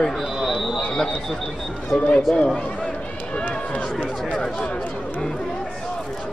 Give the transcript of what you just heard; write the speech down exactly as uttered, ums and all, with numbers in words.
Uh, Electric Systems. Taking it down.